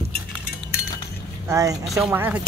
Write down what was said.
Đây, số máy.